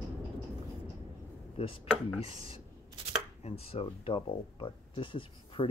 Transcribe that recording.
This piece and sew double, but this is pretty.